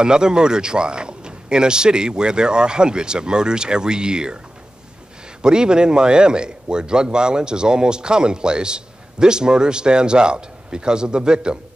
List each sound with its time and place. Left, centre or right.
0.0 s a man's voice: right
5.4 s a man's voice: right